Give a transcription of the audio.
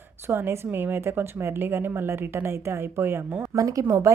So అనేసి మేమైతే కొంచెం ఎర్లీగానే మళ్ళీ రిటర్న్ అయితే అయిపోయాము. మనకి మొబైల్.